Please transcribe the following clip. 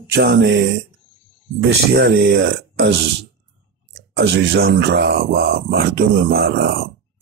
جان بسیاری از عزیزان را و مردم ما را.